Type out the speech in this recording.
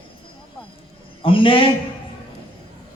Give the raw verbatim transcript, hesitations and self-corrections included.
અમને.